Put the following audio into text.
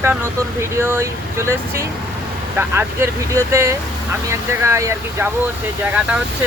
একটা নতুন ভিডিওই চলে এসেছি। তা আজকের ভিডিওতে আমি এক জায়গায় আর কি যাব, সেই জায়গাটা হচ্ছে।